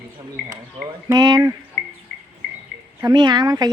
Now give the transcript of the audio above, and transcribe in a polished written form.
ถ้ามีหางก็ แมนถ้ามีหางมันก็